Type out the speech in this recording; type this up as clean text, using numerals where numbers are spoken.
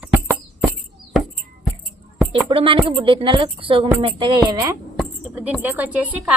ఇప్పుడు మనకి బుడ్డి విత్తనాలు సగం మెత్తగా అయ్యేవే. ఇప్పుడు దీంట్లోకి వచ్చేసి.